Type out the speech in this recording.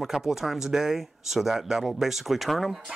A couple of times a day, so that'll basically turn them.